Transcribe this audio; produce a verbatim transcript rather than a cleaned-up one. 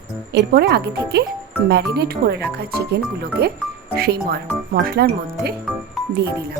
এরপরে আগে থেকে ম্যারিনেট করে রাখা চিকেনগুলোকে সেই মশলার মধ্যে দিয়ে দিলাম।